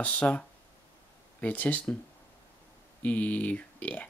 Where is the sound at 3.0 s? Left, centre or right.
Centre.